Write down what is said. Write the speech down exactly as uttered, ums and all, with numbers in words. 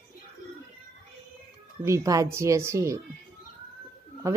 વિભાજ્ય છે. હવે.